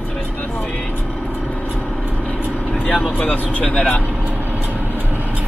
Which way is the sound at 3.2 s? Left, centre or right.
Left.